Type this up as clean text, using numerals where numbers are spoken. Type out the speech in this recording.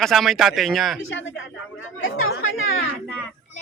Kasama yung tatay niya. Ilang taon ka na?